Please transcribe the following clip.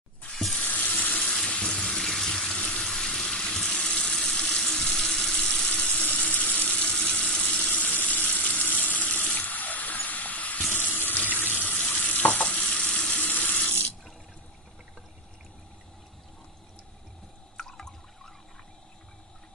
(no speech)